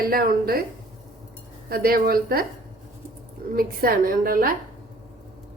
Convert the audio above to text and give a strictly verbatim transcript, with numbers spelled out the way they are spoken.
എല്ലാം ഉണ്ട്. അതേപോലത്തെ മിക്സാണ് കണ്ടല്ല.